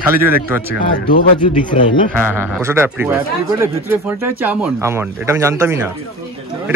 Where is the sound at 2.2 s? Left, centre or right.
Centre.